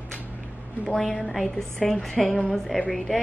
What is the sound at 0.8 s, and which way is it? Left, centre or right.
A woman's voice, centre.